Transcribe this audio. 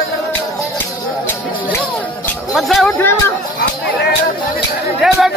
पछे उठी। ये बेटा।